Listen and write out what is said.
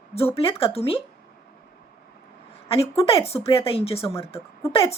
झोपलेत का तुम्ही? आणि कुठं आहेत सुप्रियाताईंचे समर्थक? कुठं आहेत?